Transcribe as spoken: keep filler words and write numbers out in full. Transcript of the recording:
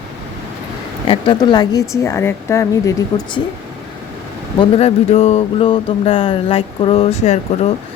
একটা তো লাগিয়েছি, আর একটা আমি রেডি করছি। বন্ধুরা, ভিডিওগুলো তোমরা লাইক করো, শেয়ার করো।